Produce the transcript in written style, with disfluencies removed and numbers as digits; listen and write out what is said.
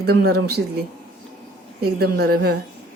एकदम नरम शिजली, एकदम नरम. हे.